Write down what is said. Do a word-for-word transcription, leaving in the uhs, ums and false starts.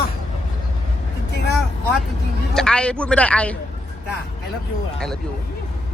จริงๆแล้วออสจริงๆพี่ จะไอพูดไม่ได้ไอ จ้า I love you เหรอ I love you.